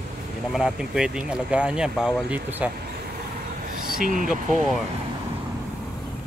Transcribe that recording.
Hindi naman natin pwedeng alagaan yan. Bawal dito sa Singapore.